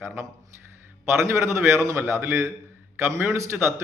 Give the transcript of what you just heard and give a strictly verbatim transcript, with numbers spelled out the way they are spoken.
കാരണം പറഞ്ഞു വരുന്നത് വേറൊന്നുമല്ല, അതിൽ കമ്മ്യൂണിസ്റ്റ് തത്വ.